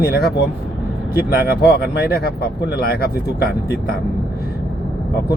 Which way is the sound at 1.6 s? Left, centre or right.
Left.